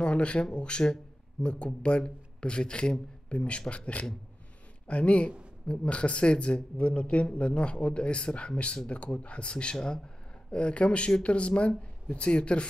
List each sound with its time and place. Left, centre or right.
0.0 s a man's voice: left